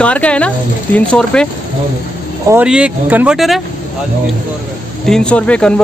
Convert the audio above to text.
Car का है ना, 300 रुपये। और ये कन्वर्टर है, 300 रुपये।